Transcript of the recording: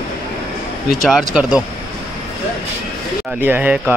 Recharge कर दो। लिया है।